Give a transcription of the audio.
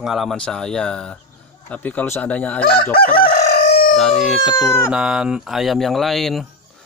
Pengalaman saya. Tapi kalau seandainya ayam joper dari keturunan ayam yang lain,